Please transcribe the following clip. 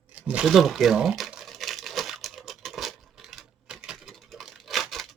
한번 뜯어볼게요.